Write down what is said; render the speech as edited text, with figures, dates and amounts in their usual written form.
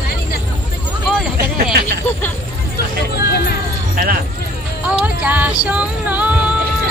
Ôi, cas xyoo no.